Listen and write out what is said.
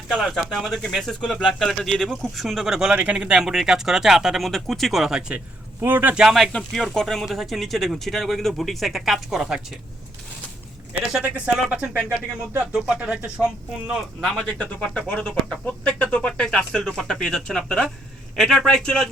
Colour আছে, আপনি আমাদেরকে মেসেজ করলে ব্ল্যাক কালারটা দিয়ে দেবো। খুব সুন্দর করে গলার এখানে কিন্তু এমব্রয়ডারি কাজ করা আছে, হাতাটার মধ্যে কুচি করা থাকছে। পুরোটা জামা একদম পিওর কটনের মধ্যে থাকছে। নিচে দেখুন ছিটানো করে কিন্তু বুটিক্সে একটা কাজ করা থাকছে। এটার সাথে একটা সালোয়ার পাচ্ছেন প্যান কাটিং এর মধ্যে, আর দোপাট্টা থাকছে সম্পূর্ণ নামাজ একটা দোপাট্টা, বড় দোপাট্টা। প্রত্যেকটা দোপাট্টায় টাসেল দোপাট্টা পেয়ে যাচ্ছেন আপনারা। এটার প্রাইস চলে আসবে।